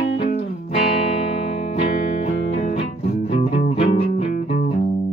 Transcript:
(no speech)